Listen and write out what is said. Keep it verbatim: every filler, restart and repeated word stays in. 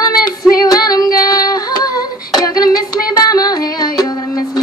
Miss me when I'm gone. You're gonna miss me by my hair, you're gonna miss me.